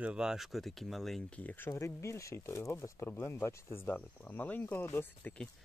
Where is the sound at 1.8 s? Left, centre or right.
Left.